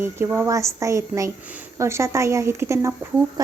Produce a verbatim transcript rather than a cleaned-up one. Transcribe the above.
किंवा वाचता येत नाही. अशा ताई आहेत की त्यांना खूप.